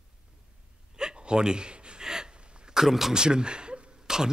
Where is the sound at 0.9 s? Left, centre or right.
Centre.